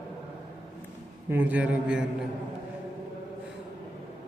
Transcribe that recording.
Unjha Abhyaranya.